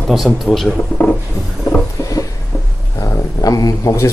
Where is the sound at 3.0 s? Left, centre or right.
Left.